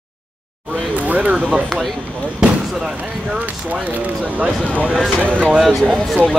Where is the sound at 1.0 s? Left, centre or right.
Right.